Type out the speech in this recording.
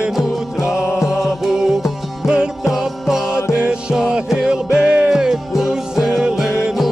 Travu, mrtav padešah Elbek u zelenu.